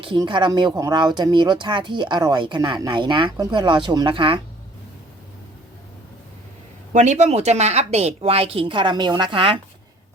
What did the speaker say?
ขิงคาราเมลของเราจะมีรสชาติที่อร่อยขนาดไหนนะ เพื่อนๆรอชมนะคะ วันนี้ป้าหมูจะมาอัปเดตไวน์ขิงคาราเมลนะคะ